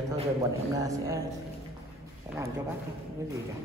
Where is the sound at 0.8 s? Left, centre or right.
Centre.